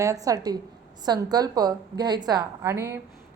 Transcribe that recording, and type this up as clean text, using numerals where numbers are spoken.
साठी संकल्प घ्यायचा आणि.